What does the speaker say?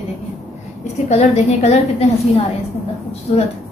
देखें इसके कलर, देखें कलर कितने हसीन आ रहे हैं इसके अंदर, खूबसूरत।